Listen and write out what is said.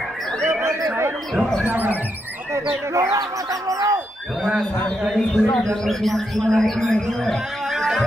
Silakan. Mas, hargai juri dan lebih maksimal lagi, Mas.